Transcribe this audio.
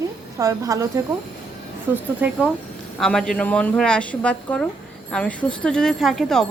সবাই ভালো থেকো, সুস্থ থেকো, আমার জন্য মন ভরে আশীর্বাদ করো। আমি সুস্থ যদি থাকি তো।